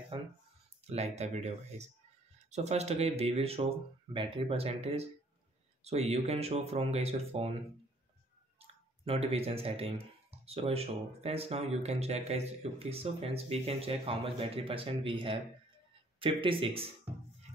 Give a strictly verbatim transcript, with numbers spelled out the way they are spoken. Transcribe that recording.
Like the video guys. So first guys, we will show battery percentage. So you can show from guys your phone notification setting. So I show friends, now you can check guys. So friends, we can check how much battery percent we have, fifty-six.